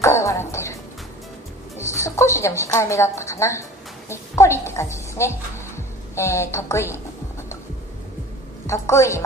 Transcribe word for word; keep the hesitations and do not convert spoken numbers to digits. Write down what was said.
ごい笑ってる。少しでも控えめだったかな。にっこりって感じですね。えー、得意。得意。